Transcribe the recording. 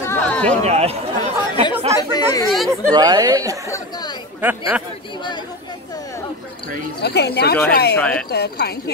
Kilt guy. Right? Crazy. Okay, now So go ahead and try it with the cotton candy.